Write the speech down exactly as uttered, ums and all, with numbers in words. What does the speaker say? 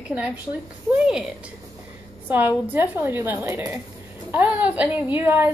You can actually play it. So I will definitely do that later. I don't know if any of you guys